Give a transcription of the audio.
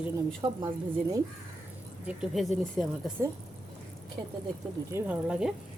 এই জন্য আমি সব মাছ ভেজে নেই। যে একটু ভেজে নিচ্ছি, আমার কাছে খেতে দেখতে দুটোই ভালো লাগে।